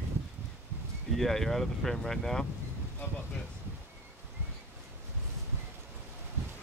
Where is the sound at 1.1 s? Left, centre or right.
Centre.